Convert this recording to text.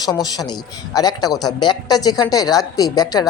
সমস্যা নেই। আর একটা কথা, ব্যাগটা যেখানটায় রাখবে, ব্যাগটা।